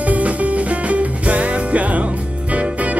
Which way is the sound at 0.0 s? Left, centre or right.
Right.